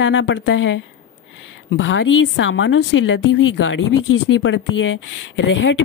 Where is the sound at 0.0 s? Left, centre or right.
Left.